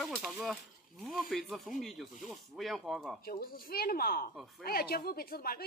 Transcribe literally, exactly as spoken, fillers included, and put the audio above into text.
这个啥子五倍子蜂蜜就是这个敷衍花，嘎。就是敷衍的嘛。哦，哎呀，叫五倍子嘛，那个。